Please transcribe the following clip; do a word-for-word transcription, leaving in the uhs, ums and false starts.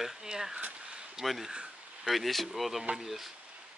Ja. Money. Ik weet niet eens wat dat money is.